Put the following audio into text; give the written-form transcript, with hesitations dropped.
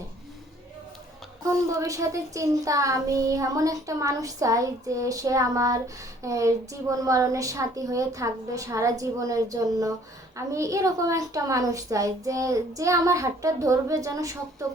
এখন ভবিষ্যতের চিন্তা, আমি এমন একটা মানুষ চাই যে সে আমার জীবন মরণের সাথী হয়ে থাকবে সারা জীবনের জন্য। আমি এরকম একটা মানুষ চাই যে আমার হাতটা ধরবে যেন শক্ত।